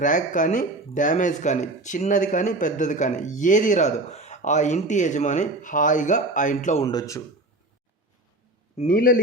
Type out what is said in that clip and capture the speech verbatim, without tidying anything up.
Crack కానీ, damage కానీ, చిన్నది కానీ పెద్దది కానీ ఏది రాదు. ఆ ఇంటి యజమాని హాయిగా ఆ ఇంట్లో ఉండొచ్చు. నీళ్ళ.